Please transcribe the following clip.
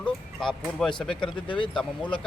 ನಾವು ಪೂರ್ವ ಸಭೆ ಕರೆದಿದ್ದೇವೆ. ತಮ್ಮ ಮೂಲಕ.